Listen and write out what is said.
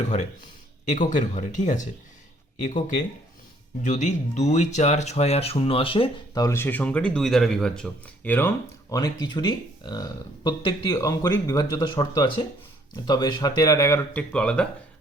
ঘরে, এককের ঘরে, ঠিক আছে, এককে যদি 2, 4, 6 আর 0 আসে তাহলে সেই সংখ্যাটি 2 দ্বারা বিভাজ্য। এরম অনেক কিছুরই প্রত্যেকটি অঙ্করই বিভাজ্যতার শর্ত আছে, তবে 7-এর আর 11-রটা একটু আলাদা।